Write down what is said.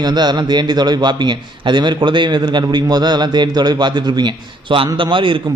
வந்து அதெல்லாம் தேடி தொலைவி பார்ப்பீங்க. அதே மாதிரி குலதெய்வம் எதுன்னு கண்டுபிடிக்கும் போது அதெல்லாம் தேடி தொலைவி பார்த்துட்டு இருப்பீங்க. ஸோ அந்த மாதிரி இருக்கும்.